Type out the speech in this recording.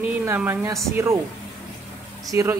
Ini namanya siro. Siro.